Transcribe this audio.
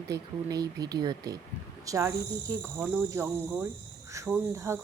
দেখুন এই ভিডিওতে। চারিদিকে ঘন জঙ্গল, সন্ধ্যা।